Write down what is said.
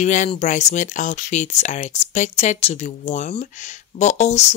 Nigerian bridesmaid outfits are expected to be warm, but also